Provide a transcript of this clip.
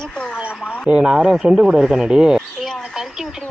போகலாமா? ஏய், நான் வேறு என் ஃப்ரெண்டு கூட இருக்கேனடி. ஏய், அவனை கழட்டி விட்டுட்டு.